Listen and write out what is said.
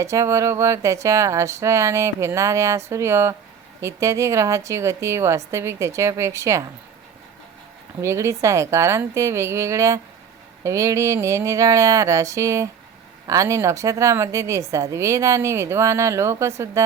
त्याच्याबरोबर त्याच्या आश्रयाने फिरणाऱ्या सूर्य इत्यादी ग्रहांची गती वास्तविक त्याच्यापेक्षा वेगळीच आहे, कारण ते वेगवेगळ्या वेळी निरनिराळ्या राशी आणि नक्षत्रांमध्ये दिसतात. वेद आणि विद्वान लोकसुद्धा.